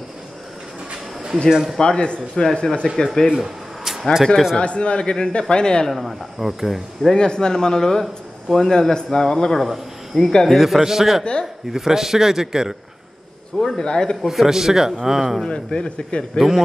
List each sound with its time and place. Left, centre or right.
1.5 s a man's voice: centre
1.8 s speech: left
3.3 s a sound: centre
4.6 s speech: left
5.9 s speech: centre
7.2 s a man's voice: centre
10.6 s a man's voice: centre
13.7 s a man's voice: centre
14.2 s a man's voice: centre
15.4 s speech: left
16.3 s speech: centre